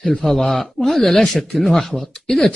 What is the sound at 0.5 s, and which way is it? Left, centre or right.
Speech, centre.